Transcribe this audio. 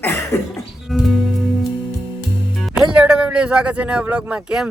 Hello family, સ્વાગત છે નવા બ્લોગમાં. કેમ?